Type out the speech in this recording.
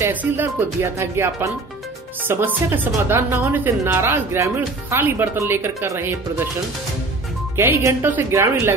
तहसीलदार को दिया था ज्ञापन। समस्या का समाधान न होने से नाराज ग्रामीण खाली बर्तन लेकर कर रहे हैं प्रदर्शन। कई घंटों से ग्रामीण।